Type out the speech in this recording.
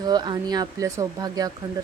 आणि आपलं सौभाग्य अखंड.